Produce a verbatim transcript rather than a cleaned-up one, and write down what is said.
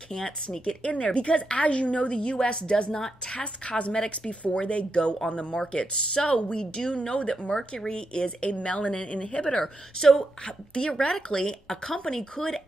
Can't sneak it in there because, as you know, the U S does not test cosmetics before they go on the market. So we do know that mercury is a melanin inhibitor. So theoretically, a company could